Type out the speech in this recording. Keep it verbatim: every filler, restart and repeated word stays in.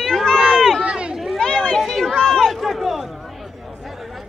To your right! Haley, to your right!